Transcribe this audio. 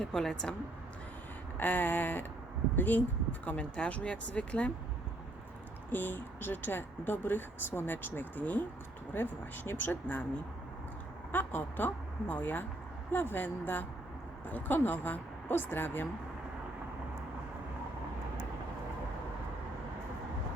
Polecam. Link w komentarzu jak zwykle. I życzę dobrych, słonecznych dni, które właśnie przed nami. A oto moja lawenda balkonowa. Pozdrawiam.